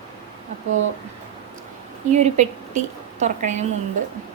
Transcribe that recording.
അപ്പോൾ ഈ ഒരു പെട്ടി തുറക്കണതിന് മുമ്പ്.